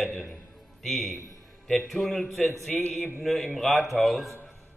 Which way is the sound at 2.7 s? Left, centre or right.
Left.